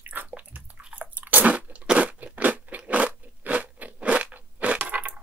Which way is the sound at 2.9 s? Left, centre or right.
Right.